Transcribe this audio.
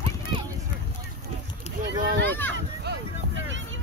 Good job, Lila.